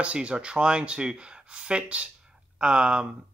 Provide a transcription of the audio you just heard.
Are trying to fit